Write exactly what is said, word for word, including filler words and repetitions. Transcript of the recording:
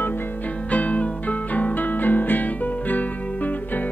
(no speech)